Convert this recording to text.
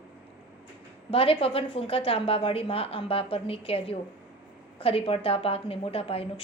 ભારે પવન ફૂંકાતા આંબાવાડીમાં આંબા પરની કેરીઓ ખરી પડતા પાકને મોટા પાયે નુકસાન.